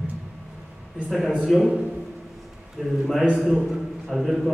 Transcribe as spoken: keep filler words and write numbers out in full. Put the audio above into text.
Esta canción del maestro Alberto.